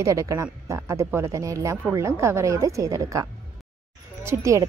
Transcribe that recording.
ചെയ്തെടുക്കണം. അതുപോലെ തന്നെ എല്ലാം ഫുള്ളും കവർ ചെയ്ത് ചെയ്തെടുക്കാം. ചുറ്റിയെടുത്ത.